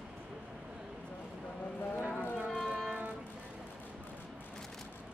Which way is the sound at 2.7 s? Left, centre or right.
Right.